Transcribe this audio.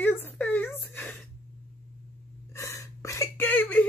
His face. But he gave me